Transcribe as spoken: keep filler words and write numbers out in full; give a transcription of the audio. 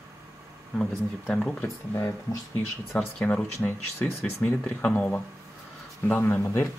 Магазин виптайм точка ру представляет мужские швейцарские наручные часы Swiss Military Hanova. Данная модель.